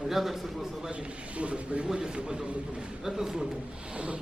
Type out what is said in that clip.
Порядок согласования тоже приводится в этом документе. Это зонинг. Это